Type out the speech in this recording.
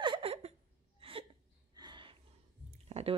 ค่ะดู